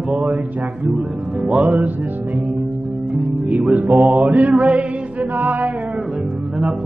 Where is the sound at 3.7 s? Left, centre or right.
Right.